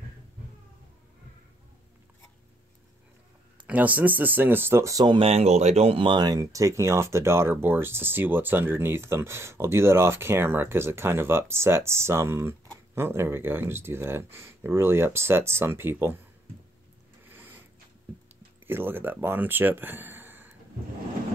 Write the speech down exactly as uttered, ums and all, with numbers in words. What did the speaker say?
Now, since this thing is so, so mangled, I don't mind taking off the daughter boards to see what's underneath them. I'll do that off camera because it kind of upsets some... Oh, there we go. I can just do that. It really upsets some people. Get a look at that bottom chip.